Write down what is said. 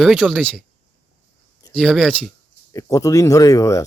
এভাবেই চলতেছে, যেভাবে আছি। কতদিন ধরে এইভাবে?